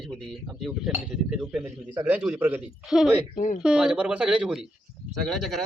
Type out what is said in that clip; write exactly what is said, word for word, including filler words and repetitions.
होती, आमची YouTube family होती, फेसबुक फॅमिली होती, सगळ्यांची होती प्रगती. होय, माझ्या बरोबर सगळ्यांची होती, सगळ्यांच्या घरात.